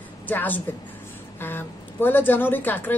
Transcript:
যে আসবেন। 1 জানুয়ারি কাকরাইল।